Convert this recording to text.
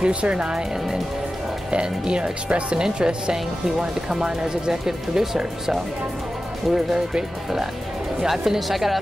Producer and I, and you know, expressed an interest saying he wanted to come on as executive producer. So we were very grateful for that. You know, I got